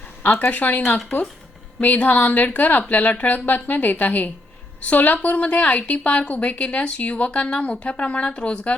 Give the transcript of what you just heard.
आकाशवाणी नागपूर, मेधा नांदेडकर आपल्याला ठळक बातम्या देत आहे. सोलापूरमध्ये IT park उभे केल्यास युवकांना मोठ्या प्रमाणात रोजगार.